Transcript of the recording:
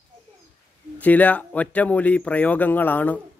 ചില ഒറ്റമൂലി പ്രയോഗങ്ങളാണ്.